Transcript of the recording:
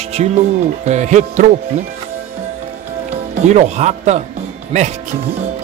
Estilo retrô, né? Hirohata Merc, né?